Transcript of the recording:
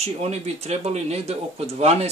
Oni bi trebali negde oko 12.